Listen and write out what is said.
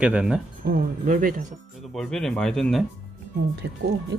개 됐네? 어, 멀베리 5. 그래도 멀베리 많이 됐네? 어, 됐고.